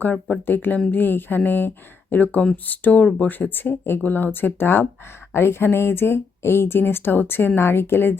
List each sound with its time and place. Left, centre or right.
0.0 s speech: left